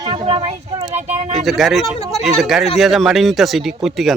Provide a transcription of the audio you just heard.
এই যে গাড়ি দিয়ে যে মাটি নিতেছে, এটি কই থেকে?